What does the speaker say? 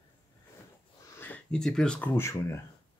И теперь скручивание.